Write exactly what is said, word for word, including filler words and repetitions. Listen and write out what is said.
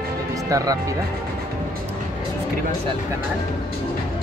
De vista rápida. Suscríbanse al canal.